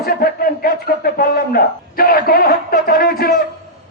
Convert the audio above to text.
বসে থাকলাম, কাজ করতে পারলাম না। যারা গণহত্যা চালিয়েছিল।